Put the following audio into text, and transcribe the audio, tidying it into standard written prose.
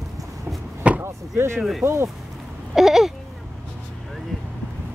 Caught some fish in your pool.